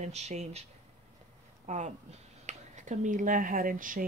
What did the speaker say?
Changed. Camila hadn't changed.